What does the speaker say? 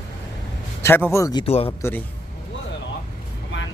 ใช้ power กี่ตัวครับตัวนี้ power เหรอ ประมาณ